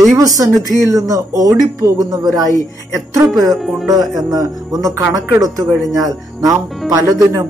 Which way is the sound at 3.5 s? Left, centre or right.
Centre.